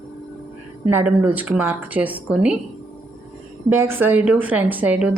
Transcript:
నడుం లూజ్కి మార్క్ చేసుకుని back side front side.